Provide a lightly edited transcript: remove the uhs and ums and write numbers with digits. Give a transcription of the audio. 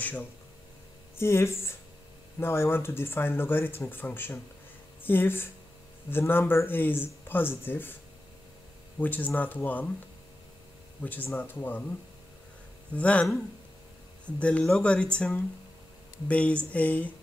If, now I want to define logarithmic function. If the number a is positive, which is not 1, then the logarithm base a.